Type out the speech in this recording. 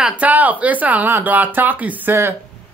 Ata of Esan land, ọ attack isẹ.